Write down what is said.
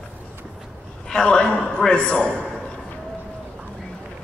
Helen Grizzle.